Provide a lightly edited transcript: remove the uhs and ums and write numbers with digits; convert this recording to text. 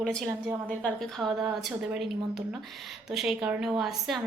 বলেছিলাম যে আমাদের কালকে খাওয়া দাওয়া আছে, ওদের বাড়ি নিমন্ত্রণ, তো সেই কারণে ও আসছে। আমরা।